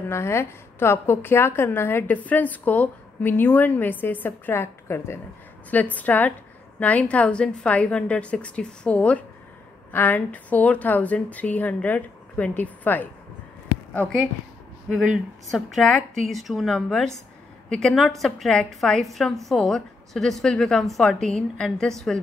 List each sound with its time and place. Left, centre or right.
0.1 s a woman's voice: left
2.2 s a woman's voice: left
5.7 s a woman's voice: left
14.9 s a woman's voice: centre
15.5 s a woman's voice: centre
17.9 s a woman's voice: centre